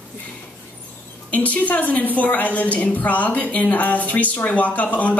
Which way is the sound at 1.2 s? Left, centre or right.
Left.